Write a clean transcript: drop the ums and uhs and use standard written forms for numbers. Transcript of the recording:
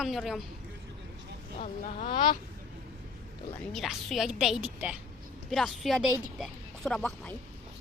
Anlıyorum. Vallahi. Ulan biraz suya değdik de. Biraz suya değdik de. Kusura bakmayın.